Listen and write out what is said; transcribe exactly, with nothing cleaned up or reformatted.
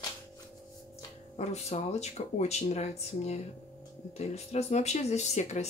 Русалочка. Очень нравится мне эта иллюстрация. Но вообще здесь все красивые.